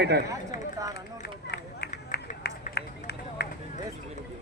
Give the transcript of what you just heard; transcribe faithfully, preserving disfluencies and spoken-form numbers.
ஆயிட்டார்.